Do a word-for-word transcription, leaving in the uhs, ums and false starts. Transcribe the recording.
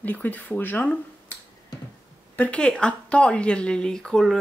Liquid Fusion, perché a toglierli col.